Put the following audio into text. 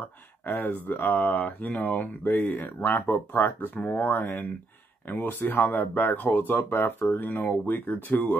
as, you know, they ramp up practice more, and we'll see how that back holds up after, you know, a week or two.